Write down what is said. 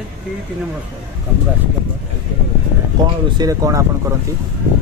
3 ବର୍ଷ କାମରୁ ଆସିଲା ପରେ। କ'ଣ ରୋଷେଇରେ କ'ଣ ଆପଣ କରନ୍ତି?